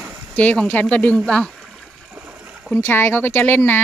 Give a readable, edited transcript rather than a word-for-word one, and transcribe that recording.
เจ๊ของฉันก็ดึงเอา คุณชายเขาก็จะเล่นน้